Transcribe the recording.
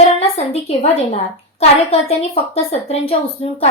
इतरांना संधी केव्हा देणार? कार्यकर्त्यांनी फक्त सतरंजा उचलून.